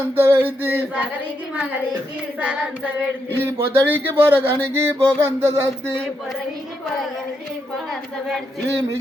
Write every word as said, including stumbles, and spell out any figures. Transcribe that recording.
అంత పెడితే. సకలికి మంగలికి సలంత పెడితే. ఈ పొద్దడికి పొరగనికి పొగంత సత్తి. పొరగికి పొరగనికి పొగంత పెడితే. ఈ.